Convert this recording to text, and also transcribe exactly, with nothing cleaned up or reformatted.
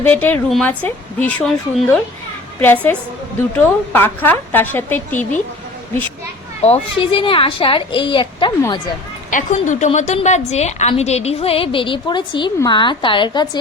বেডের রুম আছে, ভীষণ সুন্দর প্যাসেজ, দুটো পাখা, তার সাথে টিভি। অফ সিজনে আসার এই একটা মজা। এখন দুটো মতন বাজে, আমি রেডি হয়ে বেরিয়ে পড়েছি মা তারার কাছে।